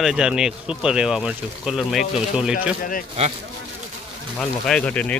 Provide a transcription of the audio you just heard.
4001 super રેવા મરચું, કલરમાં એકદમ સોલિડ છે. માલમાં કાંઈ ઘટે નહીં.